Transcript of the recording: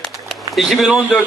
2014.